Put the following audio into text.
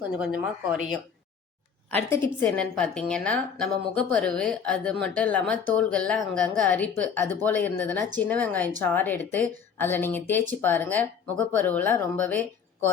கொஞ்சம் கொஞ்சமாக குறையும். அடுத்த டிப்ஸ் என்னன்னு பார்த்தீங்கன்னா, நம்ம முகப்பருவு அது மட்டும் இல்லாமல் தோள்கள்லாம் அங்கங்கே அரிப்பு அது போல் இருந்ததுன்னா சின்ன வெங்காயம் சாறு எடுத்து அதில் நீங்கள் தேய்ச்சி பாருங்கள், முகப்பருவெல்லாம் ரொம்பவே.